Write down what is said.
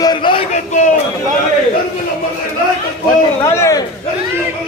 గారి నాయకత్వం, షర్మిలమ్మ గారి నాయకత్వం.